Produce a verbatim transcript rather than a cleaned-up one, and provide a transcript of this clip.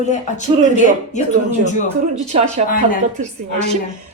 Böyle açık Turuncu. Krem ya turuncu. Turuncu çarşaf Aynen. patlatırsın Yeşim. Aynen.